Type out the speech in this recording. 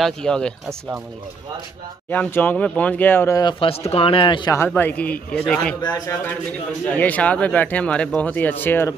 क्या किया हो गया। अस्सलाम वालेकुम। ये हम चौक में पहुंच गए और फर्स्ट दुकान है शाहिद भाई की। ये देखें, ये शाहिद भाई बैठे हैं हमारे, बहुत ही अच्छे और।